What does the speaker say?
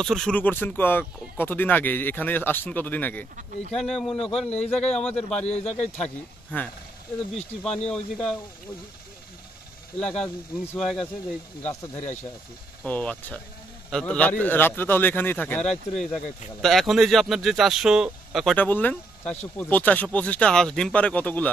বছর শুরু করছেন কতদিন আগে? এখানে আসছেন কতদিন আগে? এইখানে মনে করেন এই জায়গায় আমাদের বাড়ি, এই জায়গায় থাকি। হ্যাঁ। এই যে বৃষ্টির পানি ওই জায়গা ওই এলাকা নিচু হয়ে গেছে, যে রাস্তার ধারে এসে আছি। ও আচ্ছা, রাত্রে তাহলে এখানেই থাকেন? হ্যাঁ, রাত্রে এই জায়গায় থাকা। তা এখন এই যে আপনার যে 400 কয়টা বললেন? 425। 425টা হাঁস ডিম পারে কতগুলা?